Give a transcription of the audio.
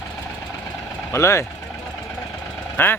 มาเลย ฮะ